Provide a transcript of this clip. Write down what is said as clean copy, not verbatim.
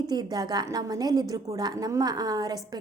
ರೀತಿ ಇದ್ದಾಗ ನಾವು ಮನೆಯಲ್ಲಿದ್ದರೂ ಕೂಡ ನಮ್ಮ ರೆಸ್ಪೆಕ್ಟ್.